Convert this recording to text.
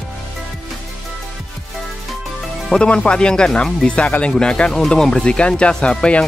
Untuk manfaat yang keenam, bisa kalian gunakan untuk membersihkan cas HP yang